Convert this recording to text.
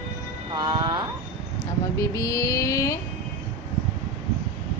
আমার বেবি।